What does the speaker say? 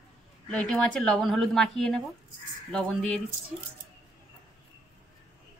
লইটে মাছের লবণ হলুদ মাখিয়ে নেব। লবণ দিয়ে দিচ্ছি।